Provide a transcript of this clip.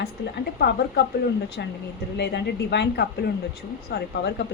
అంటే power couple ఉండొచ్చు అండి మీ ఇద్దరు, లేదంటే డివైన్ కపుల్ ఉండొచ్చు. Sorry, power couple.